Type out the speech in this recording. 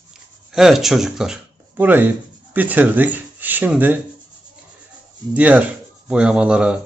Evet çocuklar, burayı bitirdik. Şimdi diğer boyamalara.